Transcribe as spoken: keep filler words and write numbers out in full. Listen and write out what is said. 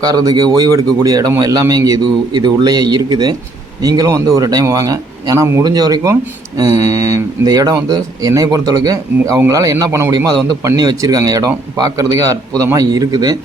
உட்கார்றதுக்கு ஓய்வு எடுக்கக்கூடிய இடமும் எல்லாமே இங்கே இது இது உள்ளேயே இருக்குது. நீங்களும் வந்து ஒரு டைம் வாங்க. ஏன்னா முடிஞ்ச வரைக்கும் இந்த இடம் வந்து என்னை பொறுத்தளவுக்கு அவங்களால என்ன பண்ண முடியுமோ அதை வந்து பண்ணி வச்சுருக்காங்க. இடம் பார்க்குறதுக்கே அற்புதமாக இருக்குது.